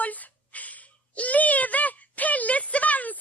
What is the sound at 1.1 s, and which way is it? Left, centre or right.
Speech, left.